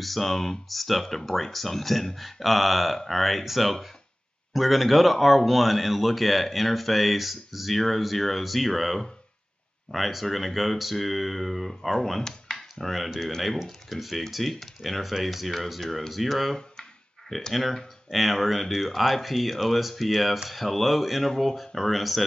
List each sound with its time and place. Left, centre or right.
0.0 s speech: centre
12.7 s speech: centre
17.3 s speech: centre
18.1 s speech: centre